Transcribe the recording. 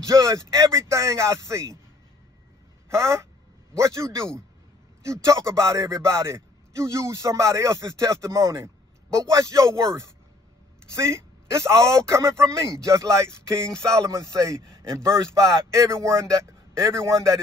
Judge everything I see. Huh? What you do? You talk about everybody. You use somebody else's testimony. But what's your worth? See, it's all coming from me. Just like King Solomon say in verse 5, everyone that